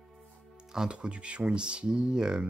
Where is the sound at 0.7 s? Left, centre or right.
Right.